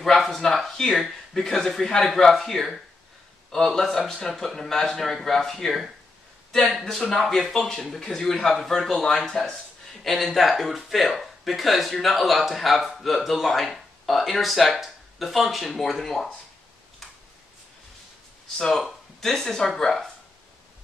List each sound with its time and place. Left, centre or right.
0.0 s speech: centre
10.0 s speech: centre
18.6 s speech: centre